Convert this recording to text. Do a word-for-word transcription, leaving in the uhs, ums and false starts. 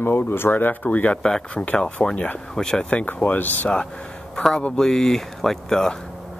Mowed was right after we got back from California, which I think was uh, probably like the